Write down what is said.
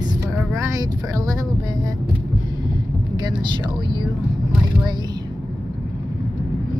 For a ride for a little bit. I'm gonna show you my way.